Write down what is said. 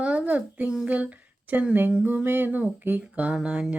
പ്രഭാതത്തിങ്കൽ ചെന്നെങ്ങുമേ നോക്കി കാണാൻ.